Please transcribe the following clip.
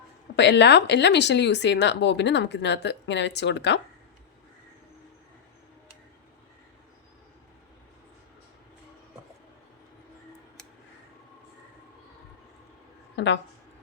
അപ്പോൾ എല്ലാ മെഷീനിലും യൂസ് ചെയ്യുന്ന ബോബിന് നമുക്കിതിനകത്ത് ഇങ്ങനെ വെച്ച് കൊടുക്കാം. കണ്ടോ?